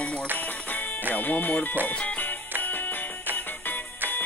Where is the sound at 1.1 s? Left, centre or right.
Left.